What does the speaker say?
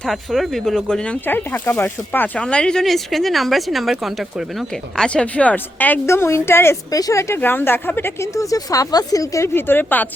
Third floor, বিবল গলি নং 4, ঢাকা 1205। অনলাইনের জন্য স্ক্রিনে নাম্বার আছে, নাম্বার কন্ট্যাক্ট করবেন। ওকে, আচ্ছা ভিউয়ার্স, একদম উইন্টার স্পেশাল একটা গ্রাউন্ড দেখাবে। এটা কিন্তু হচ্ছে ফাফা সিল্কের ভিতরে পাচ্ছেন।